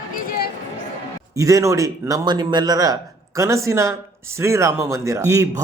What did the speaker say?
ಇದೇ ನೋಡಿ ನಮ್ಮ ನಿಮ್ಮೆಲ್ಲರ ಕನಸಿನ ಶ್ರೀರಾಮ ಮಂದಿರ. ಈ.